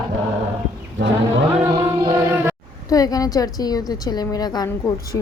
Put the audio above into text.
তো এখানে চার্চে ইউথের ছেলেমেয়েরা গান করছিল।